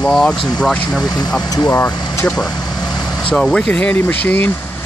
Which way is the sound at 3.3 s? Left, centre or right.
Centre.